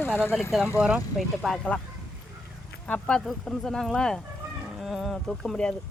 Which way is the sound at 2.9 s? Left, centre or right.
Centre.